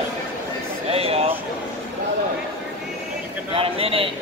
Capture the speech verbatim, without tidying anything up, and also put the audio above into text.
There you go. You got a minute.